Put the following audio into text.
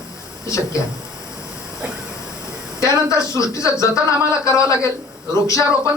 हे शक्य आहे. त्यानंतर सृष्टीचं जतन आम्हाला करावं लागेल, वृक्षारोपण.